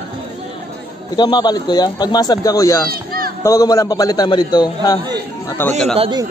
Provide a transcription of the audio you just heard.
Ikaw mapalit, kuya. Pag masab ka, kuya, tawagan mo lang, papalitan mo dito, ha? Matawag ka lang. Ding.